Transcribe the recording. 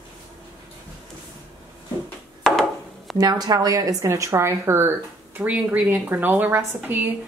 Now Tallia is gonna try her 3-ingredient granola recipe.